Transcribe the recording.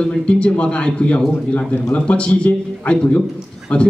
Team चाहिँ म कहाँ आइपुग्यो हो भन्ने लाग्दैन मलाई, पछि चाहिँ आइपुग्यो।